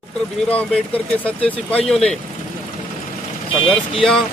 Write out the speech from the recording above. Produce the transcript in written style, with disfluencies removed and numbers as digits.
Doctor Bhimrao Ambedkar के सच्चे सिपाहियों ने संघर्ष किया।